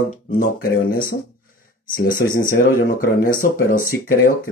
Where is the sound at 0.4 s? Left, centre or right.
Left.